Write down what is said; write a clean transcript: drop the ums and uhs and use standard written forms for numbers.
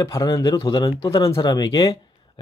바라는 대로 또 다른 사람에게.